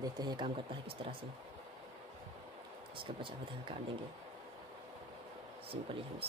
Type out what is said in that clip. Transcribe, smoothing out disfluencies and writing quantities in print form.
देखते हैं ये काम करता है किस तरह से। इसका बचा हुआ धागा काट देंगे सिंपली हम।